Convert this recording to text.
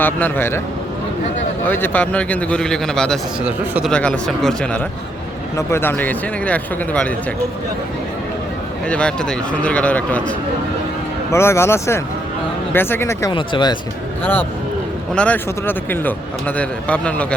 পাবনার ভাইরা, ওই যে পাবনার কিন্তু গরুগুলি এখানে বাধা আসছে দর্শক, 70 টাকা কালেকশন করছে ওনারা, 90 দাম লেগেছে, নাকি 100 কিন্তু বাড়ি দিচ্ছে একটা। এই যে ভাইটা দেখি সুন্দর গাড়ার একটা বাচ্চা। বড় ভাই ভালো আছেন? বেচা কিনা কেমন হচ্ছে ভাই আজকে? খারাপ। ওনারাই 70টা তো কিনলো আপনাদের পাবনার লোকেরা।